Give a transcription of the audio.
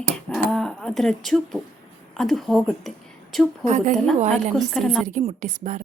ಅದರ ಚೂಪು ಅದು ಹೋಗುತ್ತೆ, ಚೂಪು ಹೋಗುತ್ತಲ್ಲ, ಅದಕ್ಕೋಸ್ಕರ ಸೀಸರ್ಗೆ ಮುಟ್ಟಿಸಬಾರ್ದು.